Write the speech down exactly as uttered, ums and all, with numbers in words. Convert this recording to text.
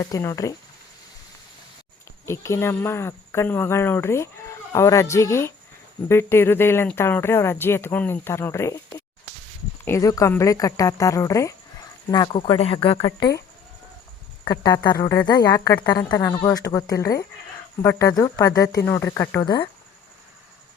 ನೋಡ್ರಿ. ಈಕಿ ನಮ್ಮ ಅಕ್ಕನ ಮಗಳು ನೋಡ್ರಿ. ಅವ್ರ ಅಜ್ಜಿಗೆ ಬಿಟ್ಟು ಇರುದೇ ಇಲ್ಲ ಅಂತ ನೋಡ್ರಿ. ಅವ್ರ ಅಜ್ಜಿ ಎತ್ಕೊಂಡು ನಿಂತಾರ ನೋಡ್ರಿ. ಇದು ಕಂಬಳಿ ಕಟ್ಟಾತಾರ ನೋಡ್ರಿ. ನಾಲ್ಕು ಕಡೆ ಹಗ್ಗ ಕಟ್ಟಿ ಕಟ್ಟಾತಾರ ನೋಡ್ರಿ. ಅದು ಯಾಕೆ ಕಟ್ತಾರಂತ ನನಗೂ ಅಷ್ಟು ಗೊತ್ತಿಲ್ಲ ರೀ, ಬಟ್ ಅದು ಪದ್ಧತಿ ನೋಡ್ರಿ ಕಟ್ಟೋದು.